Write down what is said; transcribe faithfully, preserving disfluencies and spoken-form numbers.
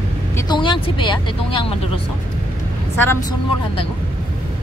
대통령 집에야? 대통령 만들었어? 사람 선물한다고?